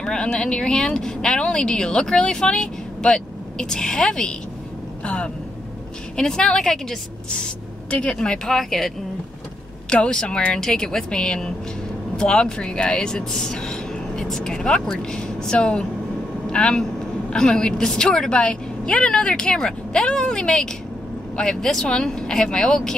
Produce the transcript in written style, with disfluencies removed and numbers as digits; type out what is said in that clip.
On the end of your hand, not only do you look really funny, but it's heavy. And it's not like I can just stick it in my pocket and go somewhere and take it with me and vlog for you guys. It's kind of awkward. So I'm on my way to the store to buy yet another camera. That'll only make, I have this one, I have my old